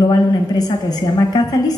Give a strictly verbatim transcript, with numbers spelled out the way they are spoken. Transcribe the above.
Global una empresa que se llama Catalyst.